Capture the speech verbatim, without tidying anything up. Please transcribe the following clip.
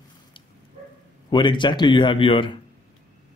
Where exactly you have your